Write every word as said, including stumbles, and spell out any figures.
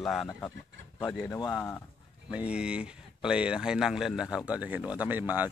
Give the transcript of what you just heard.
ลานะครับ ก็จะเห็นได้ว่ามีเปลให้นั่งเล่นนะครับ ก็จะเห็นว่าถ้าไม่มา